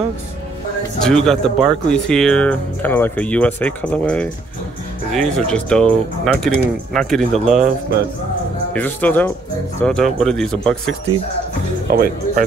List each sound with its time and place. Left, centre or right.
1.0 s speech: centre
8.7 s speech: centre
11.9 s speech: right